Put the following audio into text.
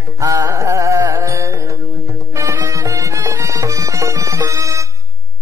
ஆ.